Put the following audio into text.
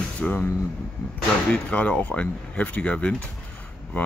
Da weht gerade auch ein heftiger Wind.